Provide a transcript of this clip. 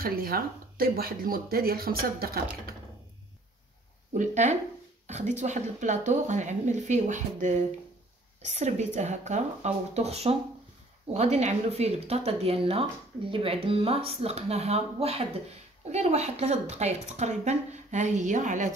نخليها طيب واحد المدة ديال 5 دقائق. والآن خديت واحد البلاطو غنعمل فيه واحد السربيته هكا أو torchon، وغادي نعملو فيه البطاطا ديالنا اللي بعد ما سلقناها غير واحد 3 دقائق تقريبا. ها هي على.